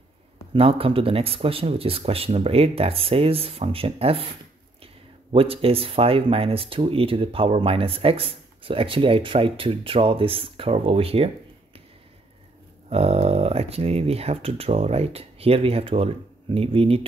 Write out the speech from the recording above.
Now come to the next question, which is question number 8, that says function f, which is 5 minus 2e to the power minus x. So actually I tried to draw this curve over here. Actually we have to draw right here. We need